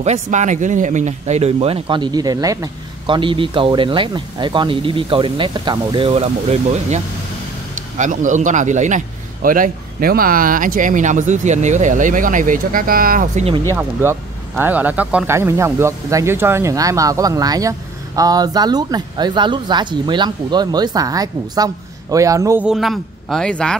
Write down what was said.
Vespa này cứ liên hệ mình này. Đây đời mới này, con thì đi đèn led này, con đi bi cầu đèn led này. Đấy, con thì đi bi cầu đèn led, tất cả màu đều là màu đời mới nhá. Đấy, mọi người ưng con nào thì lấy này. Ở đây nếu mà anh chị em mình nào mà dư tiền thì có thể lấy mấy con này về cho các học sinh nhà mình đi học cũng được. Đấy, gọi là các con cái nhà mình đi học cũng được, dành cho những ai mà có bằng lái nhá. Ra lút này, đấy, ra lút giá chỉ 15 củ thôi, mới xả 2 củ xong. Rồi Novo 5, đấy, giá.